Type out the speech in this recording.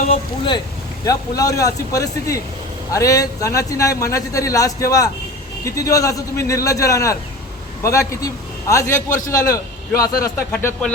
पूल आहे, या पुलावर अशी परिस्थिती. अरे, जनाची नाही मनाची तरी लाज ठेवा. किती दिवस असं तुम्ही निर्लज्ज राहणार? बघा किती आज एक वर्ष झालं किंवा असा रस्ता खड्ड्यात पडला.